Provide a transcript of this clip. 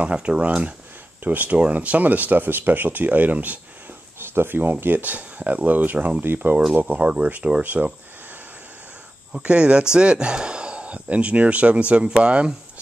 Don't have to run to a store. And some of the stuff is specialty items, stuff you won't get at Lowe's or Home Depot or local hardware store. So, okay, that's it. Engineer 775.